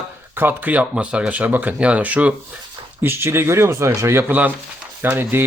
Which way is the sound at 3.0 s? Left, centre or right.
Right.